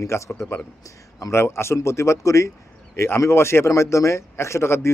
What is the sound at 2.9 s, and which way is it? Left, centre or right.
Speech, left.